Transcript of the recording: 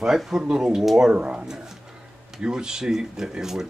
If I put a little water on there, you would see that it would